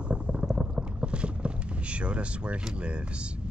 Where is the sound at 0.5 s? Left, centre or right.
Right.